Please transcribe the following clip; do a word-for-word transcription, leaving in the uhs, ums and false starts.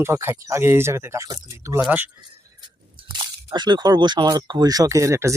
খাই। আগে এই জায়গাতে ঘাস কাটতে তুলি, দুবলা ঘাস। আসলে খরগোশ আমার খুবই শখের একটা।